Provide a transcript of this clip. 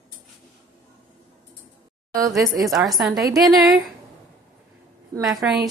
So this is our Sunday dinner. Macaroni.